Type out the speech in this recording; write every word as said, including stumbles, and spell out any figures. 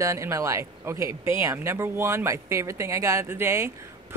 Done in my life. Okay, bam. Number one, my favorite thing I got of the day.